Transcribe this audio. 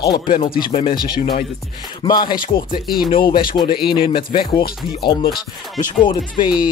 Alle penalties bij Manchester United. Maar hij scoorde 1-0. Wij scoorden 1-1 met Weghorst. Wie anders? We scoorden 2.